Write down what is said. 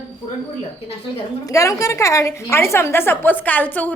पुरण उरलं की नाश्त्याला गरम गरम. गरम कर काय. आणि समजा सपोज कालचं.